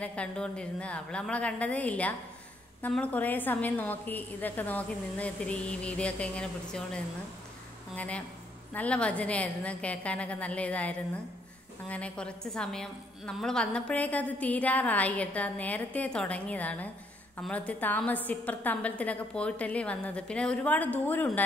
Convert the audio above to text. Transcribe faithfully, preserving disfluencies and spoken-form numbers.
കണ്ടുകൊണ്ടിരുന്ന് അവൾ നമ്മളെ കണ്ടതേ ഇല്ല. നമ്മൾ കുറേ സമയം നോക്കി ഇതൊക്കെ നോക്കി നിന്ന് ഇത്തിരി ഈ വീഡിയോ ഒക്കെ ഇങ്ങനെ പിടിച്ചുകൊണ്ട് നിന്ന്. അങ്ങനെ നല്ല ഭജനയായിരുന്നു, കേൾക്കാനൊക്കെ നല്ല ഇതായിരുന്നു. അങ്ങനെ കുറച്ച് സമയം നമ്മൾ വന്നപ്പോഴേക്കത് തീരാറായി കേട്ടോ. നേരത്തെ തുടങ്ങിയതാണ്. നമ്മളൊത്തിരി താമസിച്ച് ഇപ്പുറത്തെ അമ്പലത്തിലൊക്കെ പോയിട്ടല്ലേ വന്നത്. പിന്നെ ഒരുപാട് ദൂരം ഉണ്ടായിരുന്നു.